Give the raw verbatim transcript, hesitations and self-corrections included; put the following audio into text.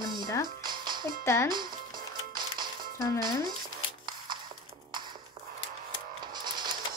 합니다. 일단 저는.